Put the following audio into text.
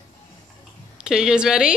Okay, you guys ready?